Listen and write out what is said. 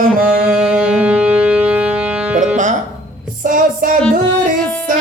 म. परत पहा, सा सा ग रे सा.